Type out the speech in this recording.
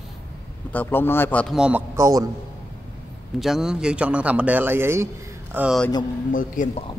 ម៉ូទ័រផ្លុំហ្នឹងហើយប្រើថ្មមួយកូនអញ្ចឹងយើងចង់ដឹងថា model អីអីខ្ញុំមើលគៀនប្រអប់។